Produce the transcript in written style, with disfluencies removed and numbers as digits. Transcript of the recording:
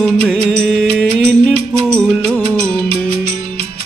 में, इन फूलों में।